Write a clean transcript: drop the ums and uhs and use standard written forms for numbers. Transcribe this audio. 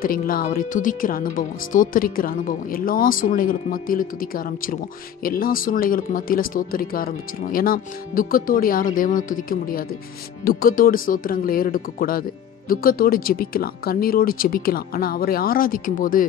தெரியுங்களா? அவரை துதிக்கிற அனுபவம், ஸ்தோத்தரிக்கிற அனுபவம். எல்லா சூழ்நிலைகளுக்கு மத்தியில் துதிக்க ஆரம்பிச்சிருவோம். எல்லா சூழ்நிலைகளுக்கு மத்தியில் ஸ்தோத்தரிக்க ஆரம்பிச்சிருவோம். ஏன்னா துக்கத்தோடு யாரும் தேவனை துதிக்க முடியாது. துக்கத்தோடு ஸ்தோத்திரங்களை ஏறெடுக்கக்கூடாது. துக்கத்தோடு ஜெபிக்கலாம், கண்ணீரோடு ஜெபிக்கலாம். ஆனால் அவரை ஆராதிக்கும் போது